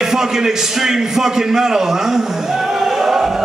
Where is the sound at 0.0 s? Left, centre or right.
Centre.